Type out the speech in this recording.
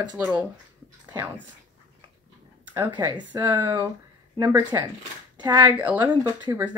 Bunch of little towns. Okay, so number 10. Tag 11 booktubers.